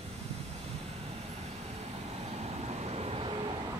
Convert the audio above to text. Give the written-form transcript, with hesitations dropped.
(no speech)